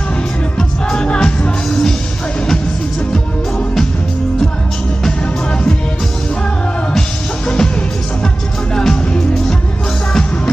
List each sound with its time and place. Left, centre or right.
0.6 s music: centre
1.0 s music: left
1.7 s music: centre
3.1 s music: centre
5.0 s music: centre
6.9 s music: centre
8.7 s music: centre